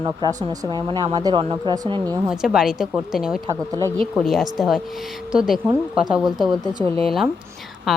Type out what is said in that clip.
অন্নপ্রাশনের সময়, মানে আমাদের অন্নপ্রাশনের নিয়ম হচ্ছে বাড়িতে করতে নেই, ওই ঠাকুরতলা গিয়ে করিয়ে আসতে হয়। তো দেখুন কথা বলতে বলতে চলে এলাম।